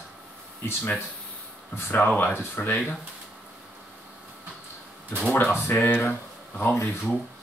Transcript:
Iets met een vrouw uit het verleden. De woorden affaire, rendezvous.